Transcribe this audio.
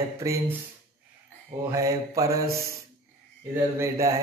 Prince, वो है परस, इधर बैठा है।